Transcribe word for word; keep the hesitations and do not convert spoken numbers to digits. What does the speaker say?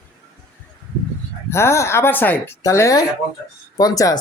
হ্যাঁ, আবার ষাট, তাহলে পঞ্চাশ। পঞ্চাশ।